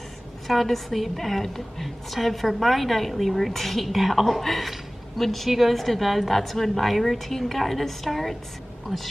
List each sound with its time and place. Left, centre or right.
0.5 s a woman's voice: centre
4.6 s a sound: centre
5.5 s a woman's voice: centre